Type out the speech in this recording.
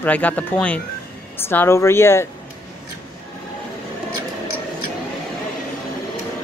But I got the point. It's not over yet.